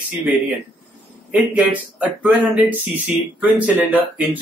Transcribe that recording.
variant. It gets a 1200cc twin-cylinder engine.